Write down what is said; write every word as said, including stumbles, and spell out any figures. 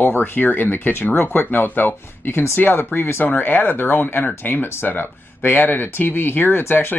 Over here in the kitchen. Real quick note though, you can see how the previous owner added their own entertainment setup. They added a T V here. It's actually